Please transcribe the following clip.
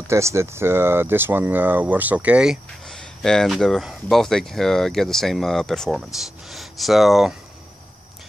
Test that this one works okay, and both they get the same performance. So.